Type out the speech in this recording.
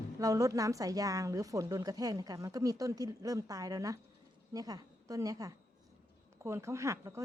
เรารดน้ำสายยางหรือฝนโดนกระแทกเนี่ยค่ะมันก็มีต้นที่เริ่มตายแล้วนะ เนี่ยค่ะ ต้นเนี้ยค่ะ โคนเขาหักแล้วก็